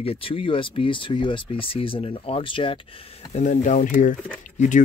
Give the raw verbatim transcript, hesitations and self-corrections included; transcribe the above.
You get two U S Bs, two U S B Cs, and an aux jack. And then down here, you do